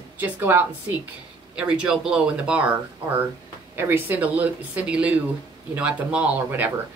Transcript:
Just go out and seek every Joe Blow in the bar or every Cindy Lou, you know, at the mall or whatever.